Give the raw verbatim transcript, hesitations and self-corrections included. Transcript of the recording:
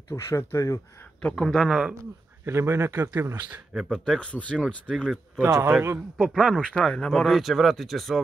Tu šetaju tokom dana, ili imaju neke aktivnosti? E pa tek su sinoć stigli, to će tek... Da, ali po planu šta je? Ne mora... Pa biće, vratit će se.